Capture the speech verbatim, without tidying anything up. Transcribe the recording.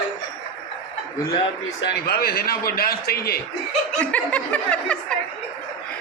ગુલાબી સાડી ભાવે છે, એના ઉપર ડાન્સ થઈ જાય.